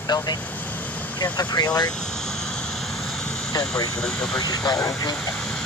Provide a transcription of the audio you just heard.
Building. Just a pre-alert. 1047 465.